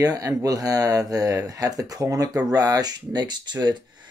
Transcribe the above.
And we'll have the corner garage next to it.